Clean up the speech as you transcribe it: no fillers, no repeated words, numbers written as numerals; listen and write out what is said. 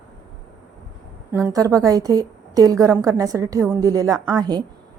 नंतर बघा, इथे तेल गरम करण्यासाठी ठेवून दिलेलं आहे.